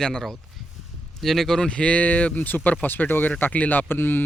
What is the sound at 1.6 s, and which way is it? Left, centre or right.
Speech, centre.